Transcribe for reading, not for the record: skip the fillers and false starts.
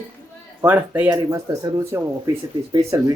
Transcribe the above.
પણ તૈયારી મસ્ત શરૂ છે. હું ઓફિસેથી સ્પેશિયલ.